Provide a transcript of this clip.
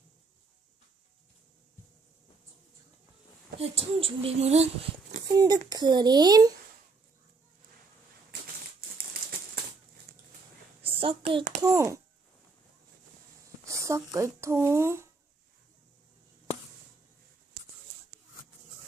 네, 총 준비물은 핸드크림, 서클통,